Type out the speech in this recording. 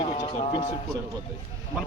సరిపోతాయి.